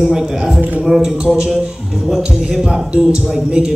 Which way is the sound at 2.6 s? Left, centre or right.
Right.